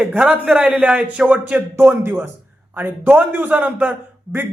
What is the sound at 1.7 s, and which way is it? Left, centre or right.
A man's voice, right.